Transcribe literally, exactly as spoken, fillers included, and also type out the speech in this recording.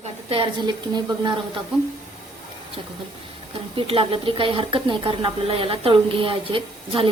आता तयार झाले की नाही बघणार आहोत आपण चाकू, कारण पीठ लागलं तरी काही हरकत नाही, कारण आपल्याला याला तळून घ्यायचे झाले.